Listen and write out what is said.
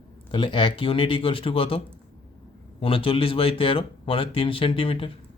তাহলে 1 unit equals to কত? 39/13, মানে 3 সেন্টিমিটার।